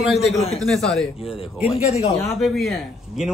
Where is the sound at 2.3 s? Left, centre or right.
Centre.